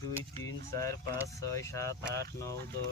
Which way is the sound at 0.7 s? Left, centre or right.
Centre.